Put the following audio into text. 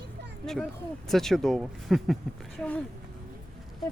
Наверху. Це чудово. Чому?